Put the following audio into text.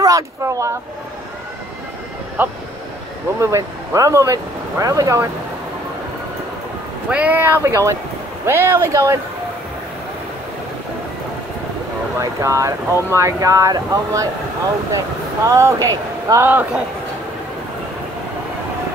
Rocked for a while. Oh, we're moving. We're moving. Where are we going? Where are we going? Where are we going? Oh my god. Oh my god. Oh my. Okay. Okay. Okay.